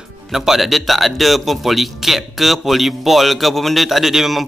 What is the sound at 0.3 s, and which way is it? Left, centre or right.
Speech, centre.